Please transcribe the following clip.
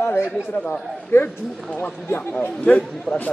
Yɛrɛ n'i sera ka k'e ju kɔn ka di yan. K'e ju farata.